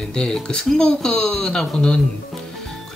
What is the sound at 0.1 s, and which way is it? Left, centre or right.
Speech, centre.